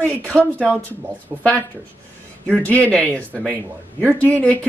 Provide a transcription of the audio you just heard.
It comes down to multiple factors. Your DNA is the main one. Your DNA can